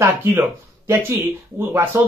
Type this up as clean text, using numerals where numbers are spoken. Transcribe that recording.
टाकीलं. त्याची वासव.